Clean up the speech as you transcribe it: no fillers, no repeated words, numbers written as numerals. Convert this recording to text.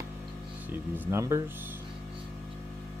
See these numbers?